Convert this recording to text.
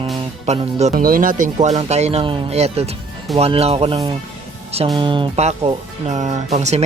panundot. Ang gawin natin, kuha lang tayo ng, eto, kuha na lang ako ng isang pako na pang.